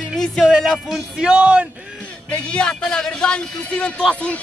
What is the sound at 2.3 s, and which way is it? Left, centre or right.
A man's voice, centre.